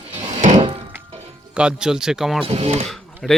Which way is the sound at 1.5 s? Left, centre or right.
Centre.